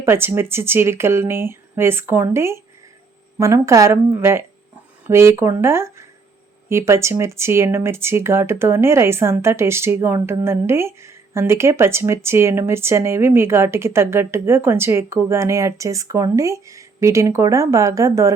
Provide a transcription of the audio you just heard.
పచ్చిమిర్చి చీలికల్ని వేసుకోండి. మనం కారం వేయకుండా ఈ పచ్చిమిర్చి ఎండుమిర్చి ఘాటుతోనే రైస్ అంతా టేస్టీగా ఉంటుందండి. అందుకే పచ్చిమిర్చి ఎండుమిర్చి అనేవి మీ ఘాటుకి తగ్గట్టుగా కొంచెం ఎక్కువగానే యాడ్ చేసుకోండి. వీటిని కూడా బాగా దోర.